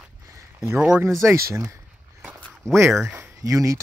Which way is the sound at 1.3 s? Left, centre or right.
Right.